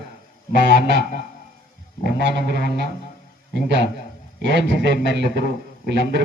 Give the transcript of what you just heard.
మా అన్న బ్రహ్మానందరం అన్న, ఇంకా ఏఎంసీ చైర్మన్లు ఇద్దరు, వీళ్ళందరూ.